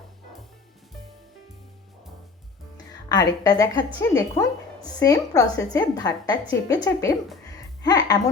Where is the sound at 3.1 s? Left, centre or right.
Centre.